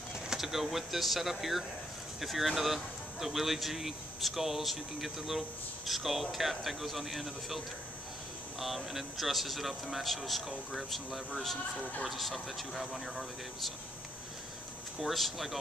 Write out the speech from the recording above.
To go with this setup here, if you're into the Willie G skulls, you can get the little skull cap that goes on the end of the filter. And it dresses it up to match those skull grips and levers and floorboards and stuff that you have on your Harley Davidson. Of course, like